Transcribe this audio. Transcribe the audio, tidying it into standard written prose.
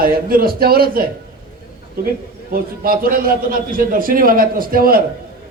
आहे, अगदी रस्त्यावरच आहे. तुम्ही पाचोऱ्याला जाताना अतिशय दर्शनी भागात रस्त्यावर.